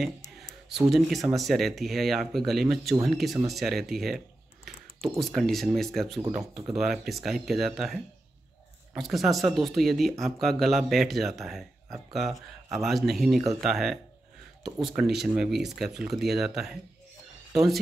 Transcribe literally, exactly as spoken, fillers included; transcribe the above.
सूजन की समस्या रहती है या आपके गले में चुभन की समस्या रहती है तो उस कंडीशन में इस कैप्सूल को डॉक्टर के द्वारा प्रिस्क्राइब किया जाता है। उसके साथ साथ दोस्तों यदि आपका गला बैठ जाता है, आपका आवाज़ नहीं निकलता है, तो उस कंडीशन में भी इस कैप्सूल को दिया जाता है। टॉन्सिल।